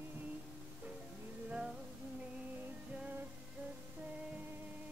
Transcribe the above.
You love me just the same.